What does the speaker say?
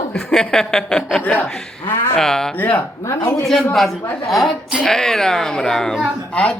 હા. આવું છે ને પાછું. એ રામ રામ. આ.